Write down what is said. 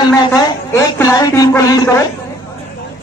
Match है, एक खिलाड़ी टीम को लीड करे।